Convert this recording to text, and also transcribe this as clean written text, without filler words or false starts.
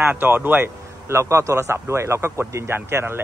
น้าจอด้วย แล้วก็โทรศัพท์ด้วย เราก็กดยืนยันแค่นั้นแหละ